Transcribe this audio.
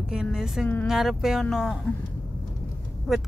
Kene sing ngarepe ono wit.